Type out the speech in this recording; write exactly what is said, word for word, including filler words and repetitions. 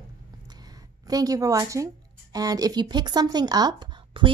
Thank you for watching, and if you pick something up, please